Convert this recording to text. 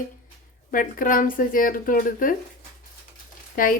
Bread crumbs ചേർത്ത് കൊടുത്ത്.